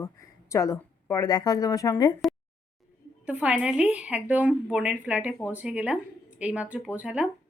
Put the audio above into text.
চলো পরে দেখা হচ্ছে তোমার সঙ্গে। তো ফাইনালি একদম বোনের ফ্ল্যাটে পৌঁছে গেলাম, এইমাত্র পৌঁছালাম।